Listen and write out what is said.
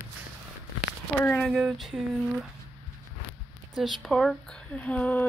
We're gonna go to this park.